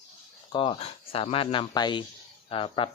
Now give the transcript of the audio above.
ก็สามารถนำไป ปรับ